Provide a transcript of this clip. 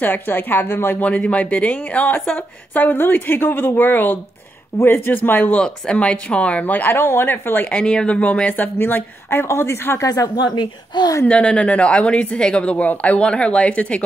To actually like have them like want to do my bidding and all that stuff. So I would literally take over the world with just my looks and my charm. Like, I don't want it for like any of the romance stuff. I mean, like, I have all these hot guys that want me. Oh, no, no, no, no, no. I want you to take over the world. I want her life to take